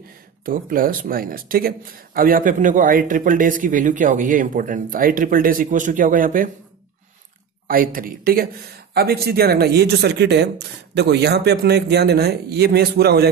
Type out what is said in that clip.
तो plus minus, ठीक है। अब यहाँ पे अपने को I triple dash की वैल्यू क्या होगी, ये इंपॉर्टेंट। तो I triple dash equals to क्या होगा यहाँ पे I3, ठीक है। अब एक चीज ध्यान रखना, ये जो सर्किट है देखो यहाँ पे अपने एक ध्यान देना है, ये मेश पूरा हो जाएगा।